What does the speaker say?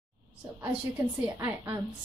So as you can see, I am